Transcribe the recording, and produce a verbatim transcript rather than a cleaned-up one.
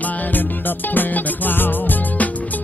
Might end up playing the clown.